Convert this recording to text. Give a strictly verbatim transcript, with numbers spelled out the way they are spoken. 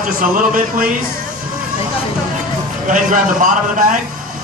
Just a little bit, please. Go ahead and grab the bottom of the bag.